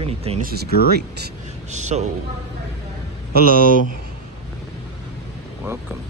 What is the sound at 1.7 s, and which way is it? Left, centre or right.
Speech, right.